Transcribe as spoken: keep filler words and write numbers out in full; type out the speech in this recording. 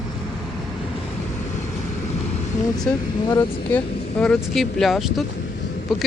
Ну, це городське, городський пляж тут. Поки.